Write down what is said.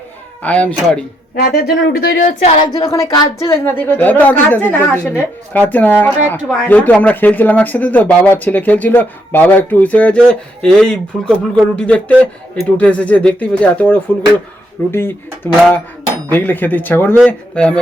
I am sorry. রাতের জন্য রুটি তৈরি হচ্ছে, আর একজন ওখানে কাঁদছে, তাই তাদের করে দৌড়াও। কাঁদছে না আসলে, কাঁদছে না, ওটা একটু বায়না। যেহেতু আমরা খেলছিলাম একসাথে, তো বাবার ছেলে খেলছিল, বাবা একটু উঠে গেছে এই ফুলকো ফুলকো রুটি দেখতে একটু উঠে এসেছে। দেখতেই পাচ্ছি এত বড় ফুলকো রুটি তোমরা দেখলে খেতে ইচ্ছা করবে, তাই আমি।